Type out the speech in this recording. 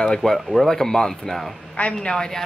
Like what? We're like a month now. I have no idea.